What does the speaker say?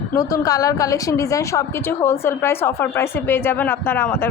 নতুন colour, collection, design সব কিছু wholesale price, offer প্রাইসে পেয়ে যাবেন আপনারা আমাদের।